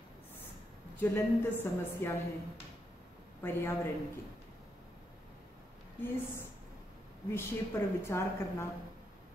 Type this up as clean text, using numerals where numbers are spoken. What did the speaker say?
ज्वलंत समस्या है पर्यावरण की। इस विषय पर विचार करना।